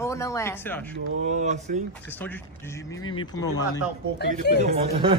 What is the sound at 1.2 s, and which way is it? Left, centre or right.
Speech, right.